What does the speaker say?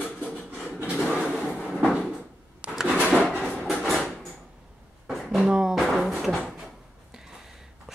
No kurczę.